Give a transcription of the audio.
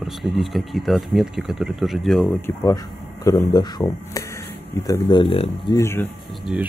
Проследить какие-то отметки, которые тоже делал экипаж карандашом и так далее. Здесь же.